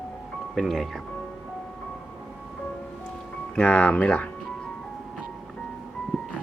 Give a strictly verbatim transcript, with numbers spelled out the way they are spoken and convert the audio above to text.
เป็นไงครับ งามไหมล่ะ